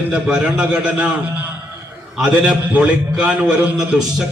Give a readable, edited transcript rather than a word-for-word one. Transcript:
ഭരണഘടന അതിനെ പൊളിക്കാൻ വരുന്ന.